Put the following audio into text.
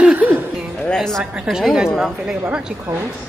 Let's And I can show you guys my outfit later, but I'm actually cold.